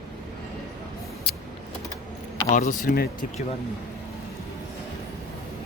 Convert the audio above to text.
Arıza silmeye tepki vermiyor.